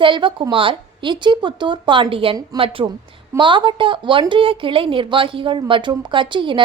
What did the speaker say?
செல்வகுமார், இச்சிபுத்தூர் பாண்டியன் மற்றும் மாவட்ட ஒன்றிய கிளை நிர்வாகிகள் மற்றும் கட்சியினர்.